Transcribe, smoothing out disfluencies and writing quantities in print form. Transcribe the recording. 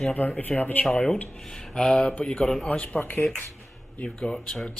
If you have a child, but you've got an ice bucket, you've got